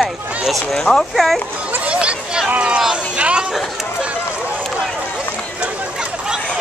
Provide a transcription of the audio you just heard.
Yes, ma'am. Okay.